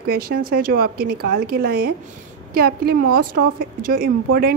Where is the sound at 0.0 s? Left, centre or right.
Right.